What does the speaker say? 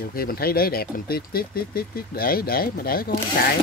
Nhiều khi mình thấy đế đẹp mình tiếc tiếc tiếc tiếc tiếc để mà để có không xài.